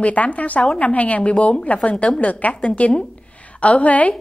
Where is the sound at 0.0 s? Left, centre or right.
Left.